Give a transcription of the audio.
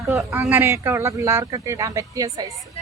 അങ്ങനെയൊക്കെ ഉള്ള പിള്ളേർക്കൊക്കെ ഇടാൻ പറ്റിയ സൈസ്.